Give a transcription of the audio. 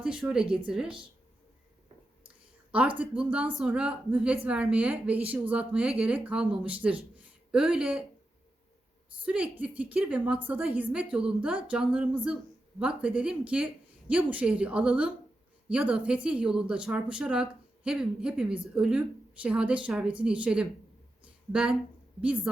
Şöyle getirir. Artık bundan sonra mühlet vermeye ve işi uzatmaya gerek kalmamıştır. Öyle sürekli fikir ve maksada hizmet yolunda canlarımızı vakfedelim ki ya bu şehri alalım ya da fetih yolunda çarpışarak hepimiz ölüp şehadet şerbetini içelim. Ben bizzat